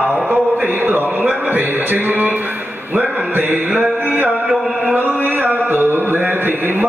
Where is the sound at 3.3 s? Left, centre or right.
Right.